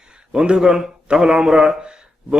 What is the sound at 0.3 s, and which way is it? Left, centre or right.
Speech, right.